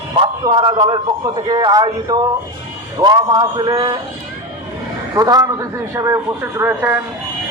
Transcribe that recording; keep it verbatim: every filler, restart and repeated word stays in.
বাস্তুহারা দলের পক্ষ থেকে আয়োজিত দোয়া মাহফিলে প্রধান অতিথি হিসেবে উপস্থিত রয়েছেন।